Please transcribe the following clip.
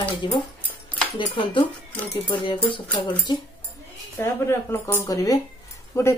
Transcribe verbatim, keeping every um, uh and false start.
ହେଇଯିବ। ଦେଖନ୍ତୁ ମୁଁ କିପରି ଏହାକୁ ସଫା କରୁଛି। ତାପରେ ଆପଣ କଣ କରିବେ, ଗୋଟେ।